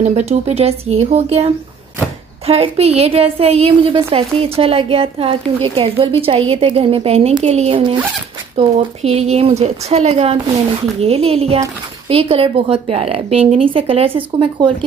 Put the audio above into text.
Number 2 पे dress ये हो गया। थर्ड पे ये ड्रेस है, ये मुझे बस वैसे ही अच्छा लग गया था क्योंकि कैजुअल भी चाहिए थे घर में पहनने के लिए उन्हें, तो फिर ये मुझे अच्छा लगा तो मैंने फिर ये ले लिया। ये कलर बहुत प्यारा है, बैंगनी से कलर से। इसको मैं खोल के